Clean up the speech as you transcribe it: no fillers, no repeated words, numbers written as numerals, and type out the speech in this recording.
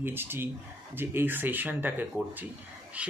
PhD যে এই সেশনটাকে করছি।